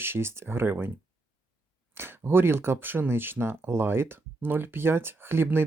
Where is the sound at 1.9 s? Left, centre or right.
Right.